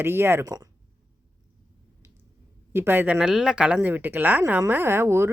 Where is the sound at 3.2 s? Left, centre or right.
Centre.